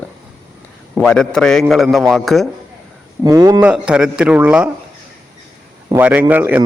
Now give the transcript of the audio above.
വരത്രയങ്ങൾ എന്ന വാക്ക് മൂന്ന് തരത്തിലുള്ള വരങ്ങൾ.